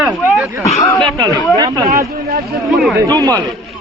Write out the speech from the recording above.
42, 43, 44.